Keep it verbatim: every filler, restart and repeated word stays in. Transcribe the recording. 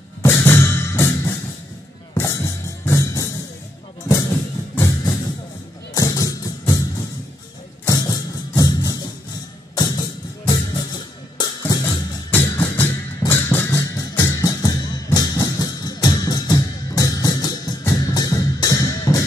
(no speech)